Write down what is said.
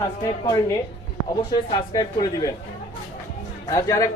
Subscribe করেননি অবশ্যই subscribe করে দিবেন। আর যারা